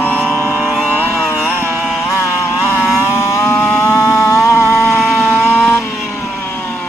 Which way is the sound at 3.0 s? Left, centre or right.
Left.